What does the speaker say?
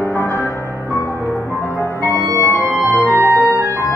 (no speech)